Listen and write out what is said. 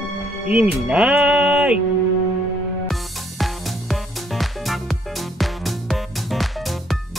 意味ない。